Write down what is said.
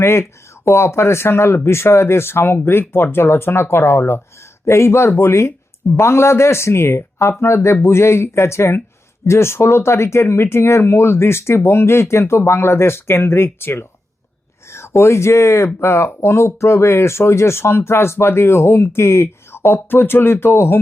ও operational বিষয়াদির সামগ্রিক পর্যালোচনা করা হলো। এইবার বলি বাংলাদেশ নিয়ে। আপনারা বুঝেই গেছেন যে 16 তারিখের মিটিংয়ের মূল দৃষ্টিভঙ্গি কিন্তু বাংলাদেশ কেন্দ্রিক ছিল। ওই যে অনুপ্রবেশ, ওই যে সন্ত্রাসবাদী হুমকি, অপ্রচলিত।